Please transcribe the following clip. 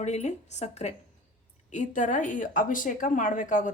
ನೋಡಿ, ಇಲ್ಲಿ ಸಕ್ಕರೆ ಈ ಥರ ಈ ಅಭಿಷೇಕ ಮಾಡಬೇಕಾಗುತ್ತೆ.